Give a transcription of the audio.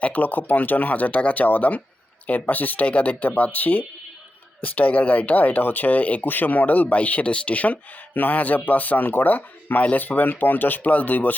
1,55,000 টাকা চাওয়া দাম। এর পাশে স্ট্রাইকার দেখতে পাচ্ছি। স্ট্রাইকার গাড়িটা, এটা হচ্ছে 21-এ মডেল, 22-এর registration, 9000 plus run করা, মাইলেজ পাবেন 50 প্লাস, 2 বছর।